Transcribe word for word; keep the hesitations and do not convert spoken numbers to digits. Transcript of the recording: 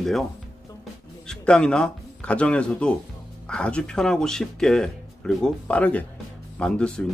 데요. 식당이나 가정에서도 아주 편하고 쉽게 그리고 빠르게 만들 수 있는.